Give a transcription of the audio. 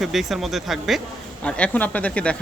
ফেব্রিক্সের মধ্যে থাকবে। আর এখন আপনাদেরকে দেখা।